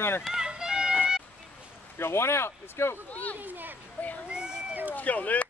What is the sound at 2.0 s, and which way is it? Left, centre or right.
Speech, left.